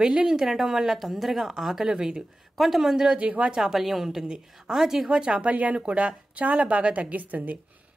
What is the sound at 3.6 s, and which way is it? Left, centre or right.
Speech, centre.